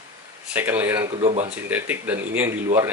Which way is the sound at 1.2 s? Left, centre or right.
Right.